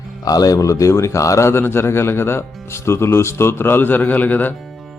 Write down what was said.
ఆలయంలో దేవునికి ఆరాధన జరగాలి కదా, స్తుతులు స్తోత్రాలు జరగాలి కదా.